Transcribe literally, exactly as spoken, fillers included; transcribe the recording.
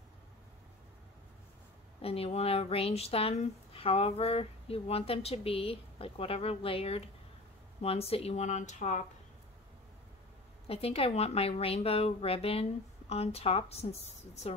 And you want to arrange them however you want them to be, like whatever layered ones that you want on top. I think I want my rainbow ribbon on top since it's a